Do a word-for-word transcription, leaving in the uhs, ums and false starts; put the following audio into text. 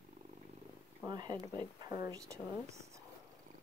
While Hedwig purrs to us.